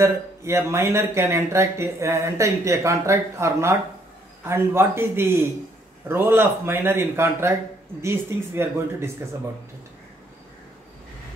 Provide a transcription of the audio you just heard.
A minor can enter into a contract or not, and what is the role of minor in contract. These things we are going to discuss about it.